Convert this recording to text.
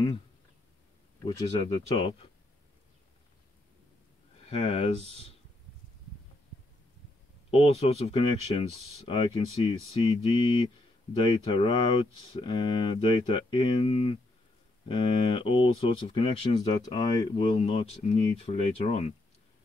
Which is at the top, has all sorts of connections. I can see CD, data route, data in, all sorts of connections that I will not need for later on.